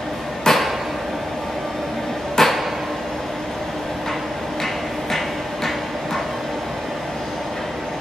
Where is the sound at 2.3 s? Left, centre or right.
Centre.